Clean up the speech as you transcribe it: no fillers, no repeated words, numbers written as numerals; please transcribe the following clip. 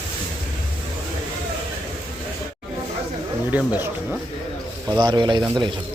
Medium best 16,500 వేసారు.